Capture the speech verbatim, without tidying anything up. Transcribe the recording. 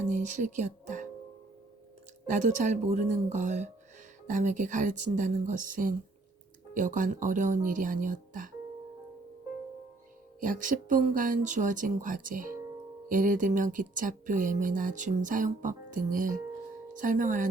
하는 실기였다. 나도 잘 모르는 걸 남에게 가르친다는 것은 여간 어려운 일이 아니었다. 약 십 분간 주어진 과제, 예를 들면 기차표 예매나 줌 사용법 등을 설명하라는.